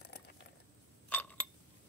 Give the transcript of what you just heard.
(no speech)